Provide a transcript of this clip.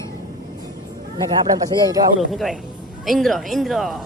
નકર આપણે પછી જાય કેવા ઓલું શું કહેવાય, ઇન્દ્ર ઇન્દ્ર.